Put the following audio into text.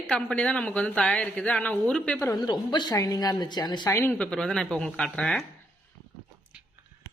Company தான் நமக்கு வந்து தயாரிக்குது. ஆனால் ஒரு பேப்பர் வந்து ரொம்ப ஷைனிங்காக இருந்துச்சு. அந்த ஷைனிங் பேப்பர் வந்து நான் இப்போ உங்களுக்கு காட்டுறேன்.